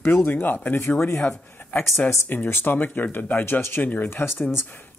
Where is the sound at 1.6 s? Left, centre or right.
Left.